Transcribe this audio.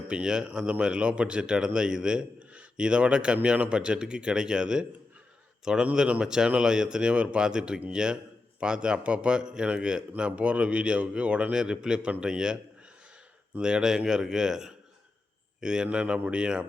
கேட்பீங்க. அந்த மாதிரி லோ பட்ஜெட் இடம் தான் இது. இதை விட கம்மியான பட்ஜெட்டுக்கு கிடைக்காது. தொடர்ந்து நம்ம சேனலை எத்தனையோ பேர் பார்த்துட்ருக்கீங்க. பார்த்து அப்பப்போ எனக்கு நான் போடுற வீடியோவுக்கு உடனே ரிப்ளை பண்ணுறீங்க. இந்த இடம் எங்கே இருக்குது, இது என்னென்ன முடியும்.